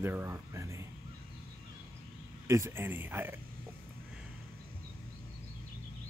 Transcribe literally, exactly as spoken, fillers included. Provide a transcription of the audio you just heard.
There aren't many. If any. I.